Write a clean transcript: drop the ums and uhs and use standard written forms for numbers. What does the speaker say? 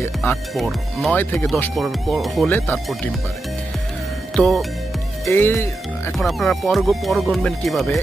8 পর, 9 থেকে 10 পর হলে তারপর ডিম পারে। তো এই এখন আপনারা পর গুনবেন কিভাবে?